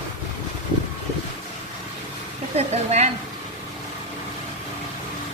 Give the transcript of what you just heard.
Cứ từ từ mà ăn.